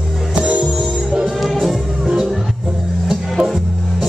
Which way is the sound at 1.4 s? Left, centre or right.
Centre.